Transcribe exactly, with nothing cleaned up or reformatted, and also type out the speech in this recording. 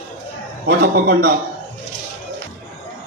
Kotappakonda.